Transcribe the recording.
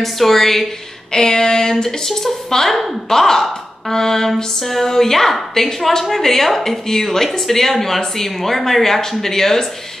Story, and it's just a fun bop. So yeah, thanks for watching my video. If you like this video and you want to see more of my reaction videos,